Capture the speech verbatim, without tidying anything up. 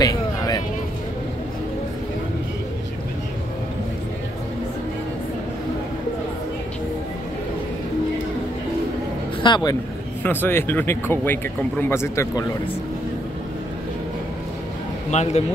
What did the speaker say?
A ver. Ah, bueno, no soy el único güey que compró un vasito de colores. Mal de mucho.